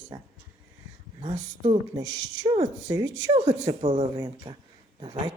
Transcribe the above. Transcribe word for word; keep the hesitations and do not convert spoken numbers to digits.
Наступне, що це? Від чого це половинка? Давайте.